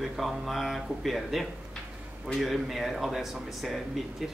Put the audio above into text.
Vi kan kopiere de og gjøre mer av det som vi ser virker.